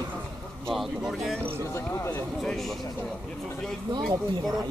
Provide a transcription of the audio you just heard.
Výborně. Chceš něco sdělit publiku?